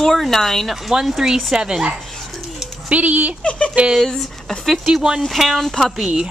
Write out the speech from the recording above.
49137. Biddy is a 51-pound puppy.